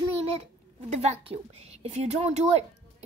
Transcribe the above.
Clean it with the vacuum. If you don't do it,